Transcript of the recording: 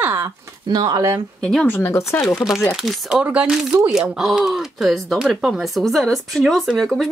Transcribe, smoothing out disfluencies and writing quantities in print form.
No, ale ja nie mam żadnego celu, chyba że jakiś zorganizuję. O, to jest dobry pomysł. Zaraz przyniosę jakąś.